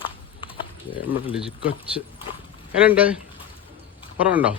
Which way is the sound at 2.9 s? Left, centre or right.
Centre.